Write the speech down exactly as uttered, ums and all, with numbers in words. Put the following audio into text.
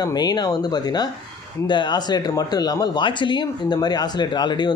மெயினாக வந்து பார்த்திங்கன்னா இந்த ஆசிலேட்டர் மட்டும் இல்லாமல் வாட்ச்லேயும் இந்த மாதிரி ஆசிலேட்டர் ஆல்ரெடி.